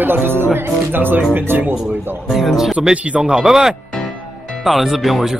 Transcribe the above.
味道就是平常生鱼片芥末的味道。准备期中考，拜拜。大人是不用回去。